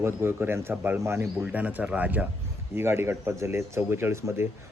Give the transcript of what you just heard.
गोयकर यांचा बलमा आणि बुलढाण्याचा राजा ही गाडी गटपास झाली आहे. 44मध्ये.